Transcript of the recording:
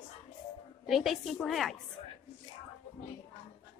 R$ 35.